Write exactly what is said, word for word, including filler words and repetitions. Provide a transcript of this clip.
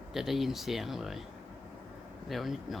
จะได้ยินเสียงเลย เร็วนิดหน่อย